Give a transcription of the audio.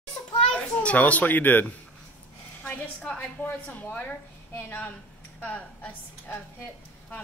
Tell us what you did. I poured some water and a pit.